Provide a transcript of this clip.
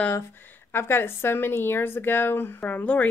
I've got it so many years ago from Lori.